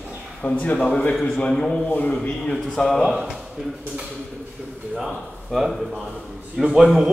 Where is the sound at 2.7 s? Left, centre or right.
Centre.